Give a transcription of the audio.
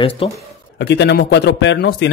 Esto. Aquí tenemos cuatro pernos, tiene